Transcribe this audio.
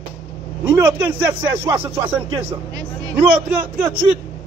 Nimewo 37 16 60 75 lan. Nimewo 38.